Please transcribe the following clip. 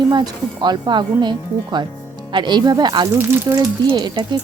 মাছ খুব অল্প আগুনে কুক হয়। আর এইভাবে আলুর ভিতরে দিয়ে এটাকে।